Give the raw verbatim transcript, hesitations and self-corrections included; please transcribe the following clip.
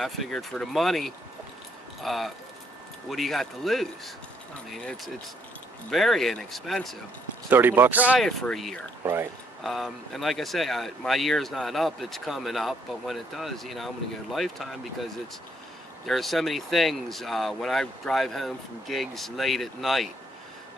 I figured for the money, uh, what do you got to lose? I mean, it's it's very inexpensive. So I'm gonna thirty bucks. Try it for a year. Right. Um, and like I say, I, my year's not up. It's coming up. But when it does, you know, I'm gonna go lifetime because it's there are so many things uh, when I drive home from gigs late at night.